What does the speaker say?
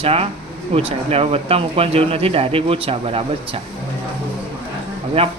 ઓછા, એટલે હવે વત્તા મૂકવાની જરૂર નથી, ડાયરેક્ટ ઓછા બરાબર 4. હવે આ.